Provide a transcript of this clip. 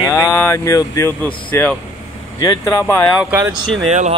Ai, meu Deus do céu. Dia de trabalhar, o cara de chinelo,